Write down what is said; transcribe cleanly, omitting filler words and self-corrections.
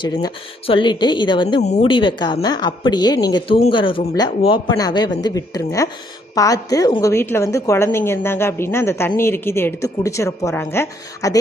வச்சுடுங்க. சொல்லிவிட்டு இதை வந்து மூடி வைக்காமல் அப்படியே நீங்கள் தூங்குற ரூமில் ஓப்பனாகவே வந்து விட்டுருங்க. பார்த்து உங்கள் வீட்டில் வந்து குழந்தைங்க இருந்தாங்க அப்படின்னா அந்த தண்ணீருக்கு இதை எடுத்து குடிச்சிட போகிறாங்க. அதே.